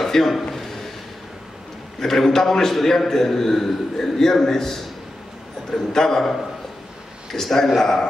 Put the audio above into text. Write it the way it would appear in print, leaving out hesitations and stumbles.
Me preguntaba un estudiante el viernes, me preguntaba, que está en la